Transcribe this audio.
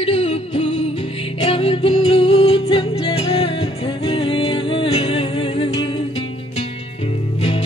Hidupku yang penuh tanda tanya.